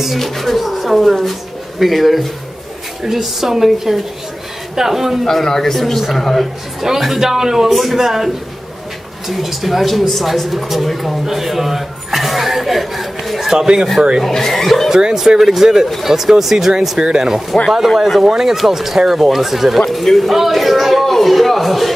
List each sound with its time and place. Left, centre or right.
0.2 s speech: centre
5.2 s a man's voice: centre
6.8 s speech: centre
7.7 s speech: centre
9.3 s speech: centre
13.5 s speech: right
14.2 s a man's voice: centre
14.9 s speech: right
15.1 s speech: centre
17.0 s speech: right
18.0 s speech: centre